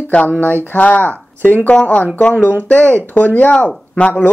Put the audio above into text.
ၵၼ်ၼႆၶႃႈ။ သဵင်ၵွင်ႈဢွၼ်ႇၵွင်ႈလူင်တႄႉ ထူၼ်ႈယဝ်ႉ မၢၵ်ႇလူ